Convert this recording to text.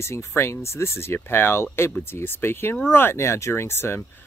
Friends, this is your pal Edward here speaking right now during some